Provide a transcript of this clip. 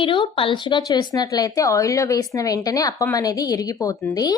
మీరు పలుచగా చేసినట్లయితే ఆయిల్లో వేసిన వెంటనే అప్పం అనేది ఇరిగిపోతుంది.